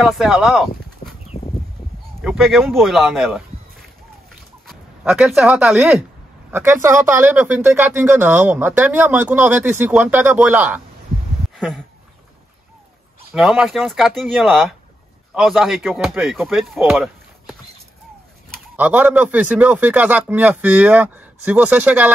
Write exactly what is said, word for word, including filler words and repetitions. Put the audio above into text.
Aquela serra lá, ó. Eu peguei um boi lá nela. Aquele serrote ali? Aquele serrote ali, meu filho, não tem caatinga não. Até minha mãe com noventa e cinco anos pega boi lá. Não, mas tem umas caatinguinhas lá. Olha os arreios que eu comprei. Comprei de fora. Agora, meu filho, se meu filho casar com minha filha, se você chegar lá